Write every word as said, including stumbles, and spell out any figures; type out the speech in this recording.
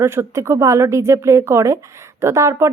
সত্যি খুব ভালো ডিজে প্লে করে। তো তারপর।